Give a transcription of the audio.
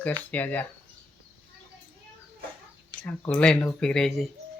કરશે જા, ચાકુ લઈને ઊભી રહી જાય.